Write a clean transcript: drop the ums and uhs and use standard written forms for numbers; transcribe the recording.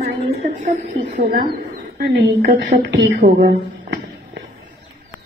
ये सब कब ठीक होगा? पता नहीं कब सब ठीक होगा।